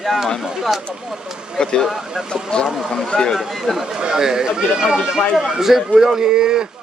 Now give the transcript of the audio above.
Mai ma. Ka the jam khang khel. Pu Seipu jong hi.